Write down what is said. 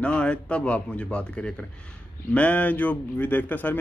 ना आए तब आप मुझे बात करिए करें। मैं जो भी देखता सर।